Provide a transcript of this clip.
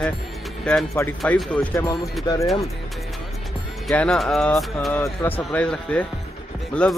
है 10:45, तो इस टाइम ऑलमोस्ट निकल रहे हैं हम। क्या है ना, थोड़ा सरप्राइज रखते हैं, मतलब।